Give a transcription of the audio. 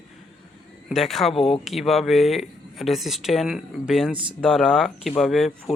দেখাবো কিভাবে resistant bench দ্বারা কিভাবে ফুল।